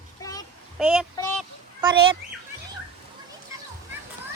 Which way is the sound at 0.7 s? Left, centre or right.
Centre.